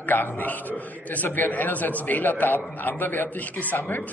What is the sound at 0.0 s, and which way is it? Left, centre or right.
A man's voice, left.